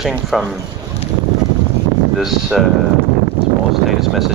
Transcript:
From this small status message.